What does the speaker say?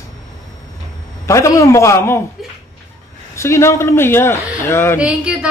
Pakita mo ng mukha mo. Sige na, huwag ka na mahiya. Yan. Thank you,